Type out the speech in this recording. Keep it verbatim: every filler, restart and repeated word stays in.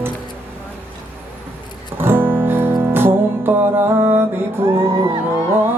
봄바람이 불어와.